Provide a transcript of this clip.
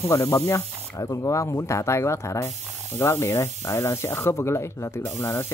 Không cần phải bấm nhá. Đấy, còn các bác muốn thả tay các bác thả tay, còn các bác để đây, đấy là sẽ khớp vào cái lẫy là tự động là nó sẽ.